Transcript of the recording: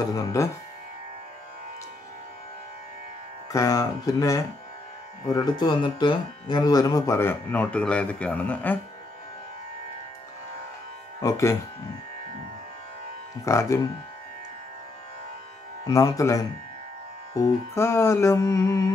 വരുന്നുണ്ട്. പിന്നെ ഒരിടത്ത് വന്നിട്ട് ഞാനത് വരുമ്പോൾ പറയാം നോട്ടുകൾ ഏതൊക്കെയാണെന്ന്. ഓക്കെ, നമുക്ക് ആദ്യം ഒന്നാമത്തെ ലൈൻ. പൂക്കാലം.